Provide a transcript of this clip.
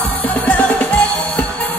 เลิกเล่น